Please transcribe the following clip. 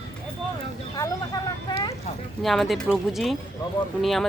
যে আমাদের প্রভুজি, উনি আমাদের।